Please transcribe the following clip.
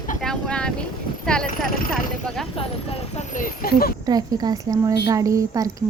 त्यामुळे आम्ही चालत चालत चाललोय बघा. चालत चालत चाललोय. खूप ट्रॅफिक असल्यामुळे गाडी पार्किंग.